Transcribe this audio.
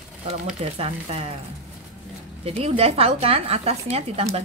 Kalau model cantel. Jadi udah tahu kan, atasnya ditambah.